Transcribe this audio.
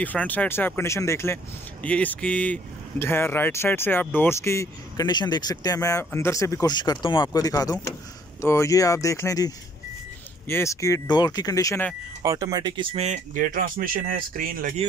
Front side से आप condition देख लें, ये इसकी जो है राइट साइड से आप डोर्स की कंडीशन देख सकते हैं। मैं अंदर से भी कोशिश करता हूँ आपको दिखा दूँ। तो ये आप देख लें जी, ये इसकी डोर की कंडीशन है। ऑटोमेटिक इसमें गियर ट्रांसमिशन है, स्क्रीन लगी।